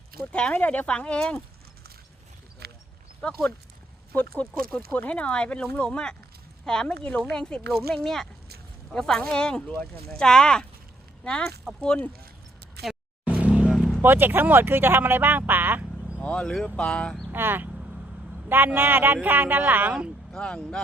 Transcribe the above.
ขุดแถมให้เลยเดี๋ยวฝังเอง ก็ขุดขุดขุดขุดขุดขุดให้หน่อยเป็นหลุมหลุมๆอ่ะ แถมไม่กี่หลุมเอง10หลุมเองเนี่ย เดี๋ยวฝังเอง รั้วใช่ไหม จ้า นะ ขอบคุณ โปรเจกต์ทั้งหมดคือจะทำอะไรบ้างป๋า อ๋อหรือปลา ด้านหน้าด้านข้างด้านหลัง ข้างด้าน